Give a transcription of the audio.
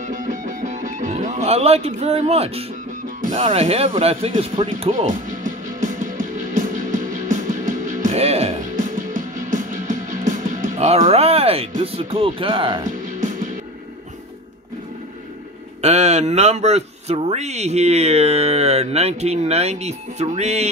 You know, I like it very much. Now that I have it, I think it's pretty cool. Yeah. All right, this is a cool car. And number 3 here, 1993.